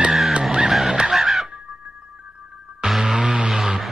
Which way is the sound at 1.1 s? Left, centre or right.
Centre.